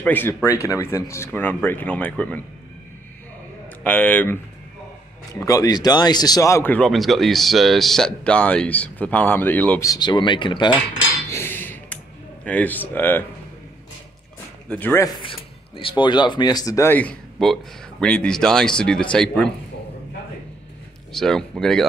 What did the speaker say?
Basically just breaking everything, just coming around breaking all my equipment. We've got these dies to sort out because Robin's got these set dies for the power hammer that he loves, so we're making a pair. Here's the drift that he spoiled out for me yesterday, but we need these dies to do the tapering. So we're going to get